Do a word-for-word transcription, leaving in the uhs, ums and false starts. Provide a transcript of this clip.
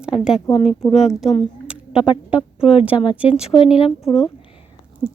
আর দেখো আমি পুরো একদম টপাটপ পুরো জামা চেঞ্জ করে নিলাম পুরো।